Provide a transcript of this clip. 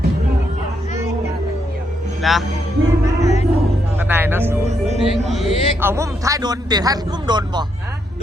นะ ตะนายนะสู เอามุมท้ายโดนเตะท้ายมุมโดนบ่